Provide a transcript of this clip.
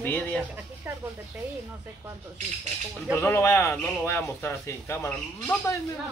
Envidia. Aquí cargo el DPI, no sé cuánto sí está. Pero no lo vaya a mostrar así en cámara. No.